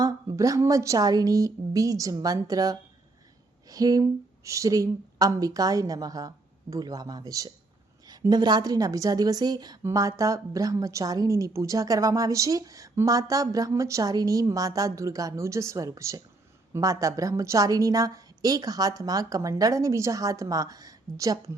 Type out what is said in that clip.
બ્રહ્મચારિણી બીજ મંત્ર હિમ શ્રીમ અંબિકાય નમઃ બોલવામાં આવે છે. નવરાત્રિના બીજા દિવસે માતા બ્રહ્મચારિણીની પૂજા કરવામાં આવે છે. માતા બ્રહ્મચારિણી માતા દુર્ગાનું જ સ્વરૂપ છે. માતા બ્રહ્મચારિણીના એક હાથમાં કમંડળ અને બીજા હાથમાં જપ.